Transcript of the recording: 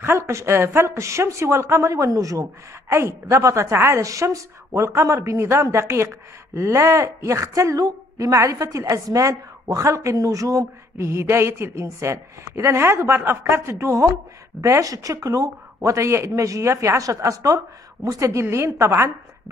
فلق الشمس والقمر والنجوم، أي ضبط تعالى الشمس والقمر بنظام دقيق لا يختل لمعرفة الأزمان، وخلق النجوم لهداية الإنسان. إذا هذو بعض الأفكار تدوهم باش تشكلوا وضعية إدماجية في 10 أسطر، مستدلين طبعا.